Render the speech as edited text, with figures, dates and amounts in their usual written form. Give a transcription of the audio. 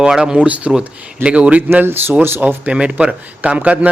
વાળા મૂળ સ્ત્રોત એટલે કે original source of payment પર કામકાજના.